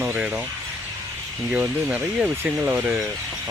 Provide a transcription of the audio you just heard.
ஒரு இடம். இங்கே வந்து நிறைய விஷயங்கள் அவர்.